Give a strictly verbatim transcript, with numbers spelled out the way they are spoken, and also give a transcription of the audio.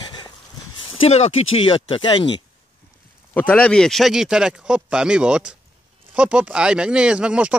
Ti meg a kicsi jöttök, ennyi. Ott a Leviék segítenek, hoppá, mi volt? Hopp, hopp, állj meg, nézd meg, most.